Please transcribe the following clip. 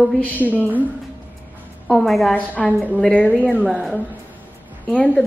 We'll be shooting. Oh my gosh, I'm literally in love. And the